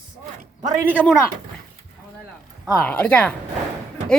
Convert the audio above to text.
Parini ka muna. Ah, alika.